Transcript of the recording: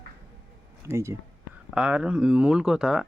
এই যে, আর মূল কথা।